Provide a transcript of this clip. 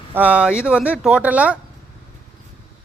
இது வந்து டோட்டலாக.